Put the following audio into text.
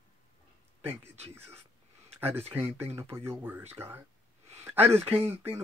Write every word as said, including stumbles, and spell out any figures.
Thank you, Jesus. I just can't thank you for your words, God. I just can't thank you.